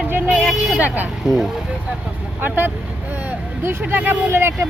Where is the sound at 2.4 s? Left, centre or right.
Right.